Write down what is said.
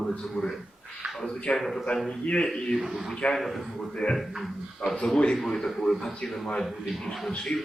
На цьому ринку. Але, звичайно, питання є, і, звичайно, так мовити, так, за логікою такою, ціни мають бути більш-менш.